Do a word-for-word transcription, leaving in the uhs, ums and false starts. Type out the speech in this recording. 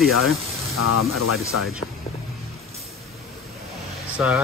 Video um, at a later stage. So.